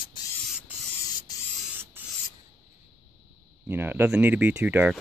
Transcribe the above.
You know, it doesn't need to be too dark.